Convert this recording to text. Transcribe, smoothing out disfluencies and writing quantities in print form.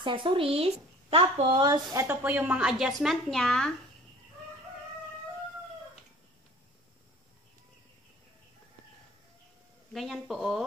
Accessories. Tapos, ito po yung mga adjustment niya. Ganyan po, oh.